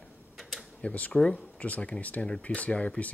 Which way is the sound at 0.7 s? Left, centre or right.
Left.